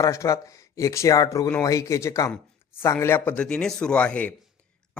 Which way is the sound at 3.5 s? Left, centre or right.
Centre.